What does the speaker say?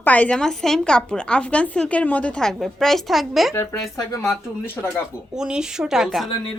পায়জামা same কাপড়, আফগান সিল্কের মধ্যে থাকবে। প্রাইস থাকবে? এটার প্রাইস থাকবে মাত্র 1900 টাকা আপু। 1900 টাকা।